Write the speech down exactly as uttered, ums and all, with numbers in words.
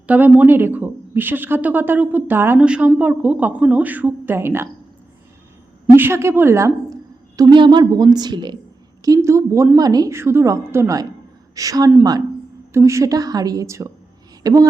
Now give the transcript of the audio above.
তবে মনে রেখো, বিশ্বাসঘাতকতার উপর দাঁড়ানো সম্পর্ক কখনো সুখ দেয় না। নিশাকে বললাম, তুমি আমার বোন ছিলে, কিন্তু বোন মানে শুধু রক্ত নয়, সম্মান। তুমি সেটা হারিয়েছ এবং।